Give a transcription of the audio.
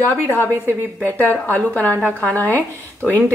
पंजाबी ढाबे से भी बेटर आलू पराठा खाना है तो इन।